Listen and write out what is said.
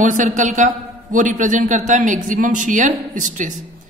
Circle का, वो represent करता है maximum shear stress.